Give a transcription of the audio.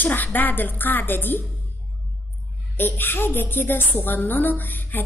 اشرح بعد القاعدة دي حاجة كده صغننة.